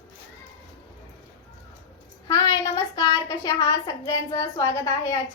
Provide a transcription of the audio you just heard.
हाय, नमस्कार, कसे आहात? सगळ्यांचं स्वागत आहे.